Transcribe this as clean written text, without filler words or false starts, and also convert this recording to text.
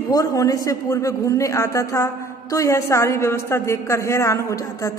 भोर होने से पूर्व घूमने आता था तो यह सारी व्यवस्था देखकर हैरान हो जाता था।